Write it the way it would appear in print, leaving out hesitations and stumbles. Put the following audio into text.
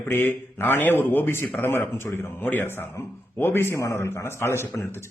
எப்படி நானே ஒரு ஓபிசி பிரதமர் அப்படின்னு சொல்லிக்கிற மோடி அரசாங்கம் ஓபிசி மாணவர்களுக்கான ஸ்காலர்ஷிப்பை நிறுத்துச்சு.